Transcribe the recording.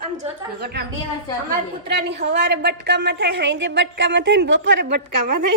આમ જોતા. ગટણ બે વાર ચા અમાર કૂતરાની હવારે બટકામાં થાય, હાંજે બટકામાં થાય ને બપોરે બટકામાં થાય.